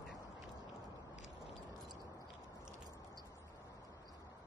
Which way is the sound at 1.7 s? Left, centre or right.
Right.